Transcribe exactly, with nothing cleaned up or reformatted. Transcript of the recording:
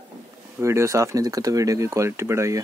Video साफ नहीं दिखता तो वीडियो की क्वालिटी बढ़ाइए।